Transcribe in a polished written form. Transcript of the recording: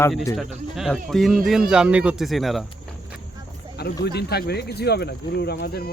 3 দিন জার্নি করতেছে এনারা। আরো 2 দিন থাকবে, কিছুই হবে না। গুরুর আমাদের।